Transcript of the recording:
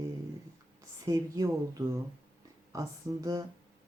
sevgi olduğu, aslında.